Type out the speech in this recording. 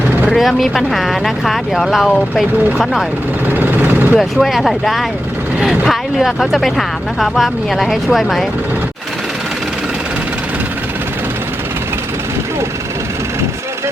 เรือมีปัญหานะคะ เดี๋ยวเราไปดูเขาหน่อย เผื่อช่วยอะไรได้ ท้ายเรือเขาจะไปถามนะคะ ว่ามีอะไรให้ช่วยไหม